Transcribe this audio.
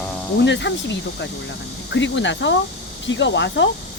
오늘 32도까지 올라간대. 그리고 나서 비가 와서.